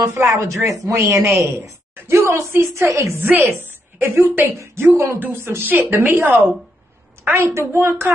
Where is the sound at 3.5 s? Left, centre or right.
Right.